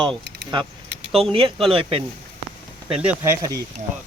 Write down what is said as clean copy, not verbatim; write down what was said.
ครับ ตรงเนี้ยก็เลยเป็นเรื่องแพ้คดี